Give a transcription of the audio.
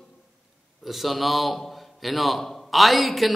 So now, I cannot.